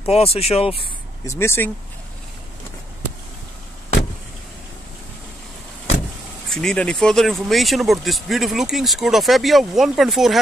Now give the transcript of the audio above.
Parcel shelf is missing. If you need any further information about this beautiful looking Skoda Fabia 1.4